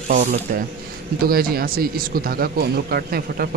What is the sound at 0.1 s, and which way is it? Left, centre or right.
Speech, right.